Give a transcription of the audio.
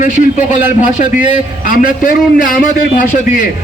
শিল্পকলার ভাষা দিয়ে, আমরা তরুণরা আমাদের ভাষা দিয়ে।